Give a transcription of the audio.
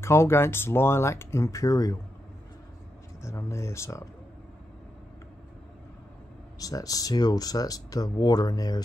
Colgate's Lilac Imperial. Get that on there, so that's sealed, so that's the water in there.